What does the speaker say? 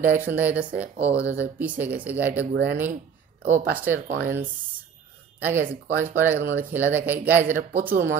Direction দেখাইতেছে। ও পিছিয়ে গেছে, গাড়িটা ঘুরায় নেই। ও 5 টাকার কয়েন্স। আগে কয়েন্স পরে আগে তোমাদের খেলা দেখাই গাইজ, এটা প্রচুর মজা।